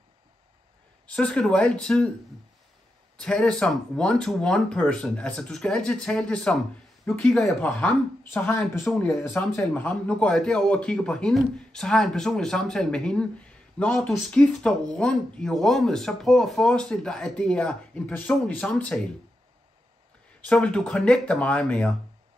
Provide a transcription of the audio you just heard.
Så skal du altid tage det som one-to-one person. Altså, du skal altid tale det som, nu kigger jeg på ham, så har jeg en personlig samtale med ham. Nu går jeg derover og kigger på hende, så har jeg en personlig samtale med hende. Når du skifter rundt i rummet, så prøv at forestille dig, at det er en personlig samtale. Så vil du connecte meget mere.